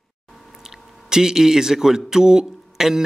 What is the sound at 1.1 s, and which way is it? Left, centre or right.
A man's voice, centre.